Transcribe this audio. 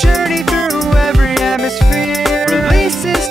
Journey through every atmosphere. Releases.